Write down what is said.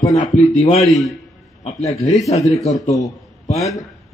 आपण आपली दिवाळी आपल्या घरी साजरी करतो, पण.